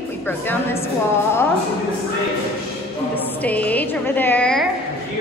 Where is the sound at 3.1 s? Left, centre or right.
Centre.